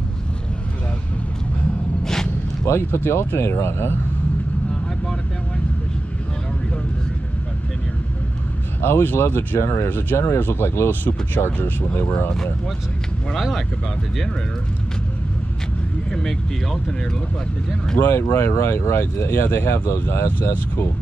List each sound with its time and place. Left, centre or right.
2.6 s speech: left
9.0 s speech: left
10.1 s speech: left
10.9 s speech: left
16.1 s speech: centre
18.0 s speech: left
20.3 s speech: left